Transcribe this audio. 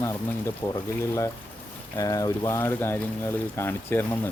നടന്ന് ഇതിന്റെ പുറകിലുള്ള ഒരുപാട് കാര്യങ്ങൾ കാണിച്ചു തരണം.